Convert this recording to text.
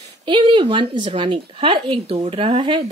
Everyone is running, हर एक दौड़ रहा है।